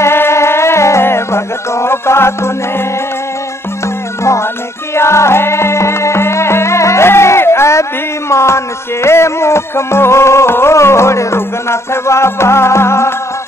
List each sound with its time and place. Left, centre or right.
0.0 s music: left
4.2 s music: left